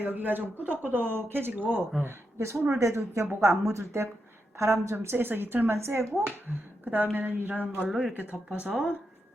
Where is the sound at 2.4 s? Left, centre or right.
Right.